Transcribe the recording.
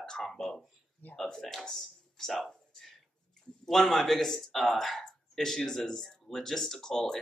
Combo of things. So one of my biggest issues is logistical.